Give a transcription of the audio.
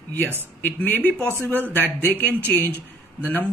Yes, it may be possible that they can change the number.